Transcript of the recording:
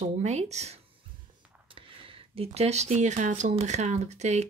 Soulmate. Die test die je gaat ondergaan, dat betekent.